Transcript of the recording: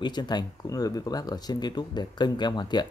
Ý chân thành cũng như các bác ở trên YouTube để kênh của em hoàn thiện.